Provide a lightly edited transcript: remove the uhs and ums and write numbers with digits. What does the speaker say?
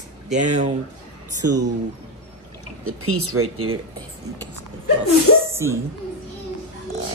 Down to the piece right there, if you can see.